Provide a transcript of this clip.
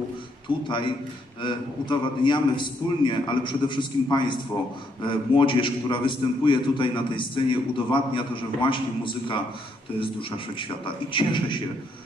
Tutaj udowadniamy wspólnie, ale przede wszystkim Państwo, młodzież, która występuje tutaj na tej scenie, udowadnia to, że właśnie muzyka to jest dusza wszechświata. I cieszę się,